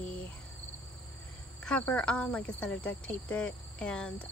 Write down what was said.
The cover on, like I said, I've duct taped it, and